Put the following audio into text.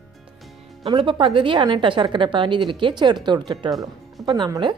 നമ്മളിപ്പോൾ പകുതിയാണ് കേട്ടോ ശർക്കര പാനി ഇതിലേക്ക് ചേർത്ത് കൊടുത്തിട്ടുള്ളൂ. അപ്പോൾ നമ്മൾ